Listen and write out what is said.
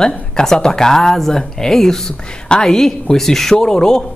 Né? Caçar tua casa, é isso. Aí, com esse chororô,